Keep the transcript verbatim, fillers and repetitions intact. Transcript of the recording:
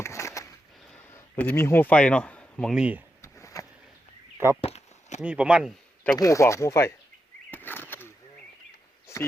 เราจะมีหูไฟเนาะหมองนี่ ครับ มีประมาณจากหูพอหูไฟ